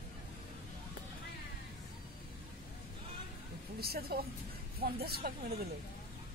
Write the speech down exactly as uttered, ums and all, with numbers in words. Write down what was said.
পুলিশটা তো পঞ্চাশ লাখ মেরে দিল।